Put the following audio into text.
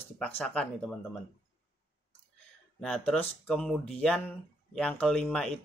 Dipaksakan nih teman-teman. Nah, terus kemudian yang kelima.